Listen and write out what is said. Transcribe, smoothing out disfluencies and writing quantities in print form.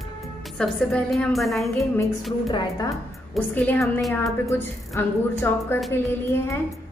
सबसे पहले हम बनाएंगे मिक्स फ्रूट रायता। उसके लिए हमने यहाँ पे कुछ अंगूर चॉप करके ले लिए हैं।